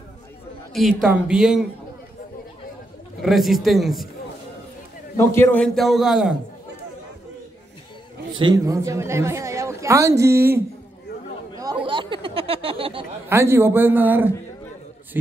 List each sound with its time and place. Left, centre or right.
0.7 s a man's voice: centre
3.2 s a man's voice: centre
5.1 s a man's voice: centre
8.4 s a woman's voice: centre
11.5 s a sound: centre
13.3 s a woman's voice: centre